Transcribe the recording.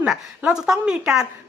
น่ะเราจะต้องมีการ